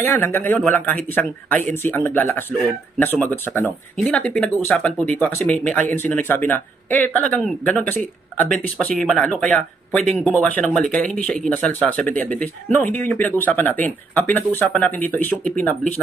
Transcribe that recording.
Ayan, hanggang ngayon, walang kahit isang INC ang naglalakas loob na sumagot sa tanong. Hindi natin pinag-uusapan po dito kasi may INC na nagsabi na, eh talagang ganon kasi Adventist pa si Manalo, kaya pwedeng gumawa siya ng mali, kaya hindi siya ikinasal sa Seventh-day Adventist. No, hindi yun yung pinag-uusapan natin. Ang pinag-uusapan natin dito is yung ipinablish na